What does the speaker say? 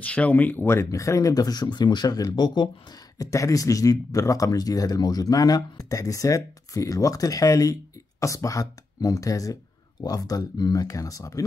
شاومي وريدمي. خلينا نبدأ في مشغل بوكو. التحديث الجديد بالرقم الجديد هذا الموجود معنا. التحديثات في الوقت الحالي أصبحت ممتازة وأفضل مما كان سابقا.